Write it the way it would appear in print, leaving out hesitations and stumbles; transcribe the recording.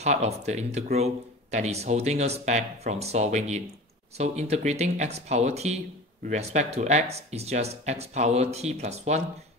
Part of the integral that is holding us back from solving it. So integrating x power t with respect to x is just x power t plus 1.